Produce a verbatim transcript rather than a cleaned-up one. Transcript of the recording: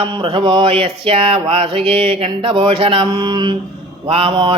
వృషభో యస్య వాసుకీ కంఠభూషణం వామో.